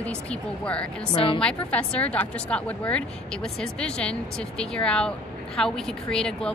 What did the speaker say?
These people were. And so my professor, Dr. Scott Woodward, it was his vision to figure out how we could create a global